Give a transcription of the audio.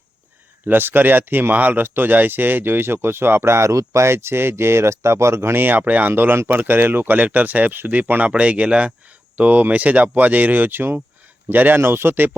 લશ્કરિયાથી મહાલ રસ્તો જાય છે, જોઈ શકો છો આપણા રૂત પાસે જ છે. જે રસ્તા પર ઘણી આપણે આંદોલન પણ કરેલું, કલેક્ટર સાહેબ સુધી પણ આપણે ગયેલા. તો મેસેજ આપવા જઈ રહ્યો છું, જ્યારે આ 953.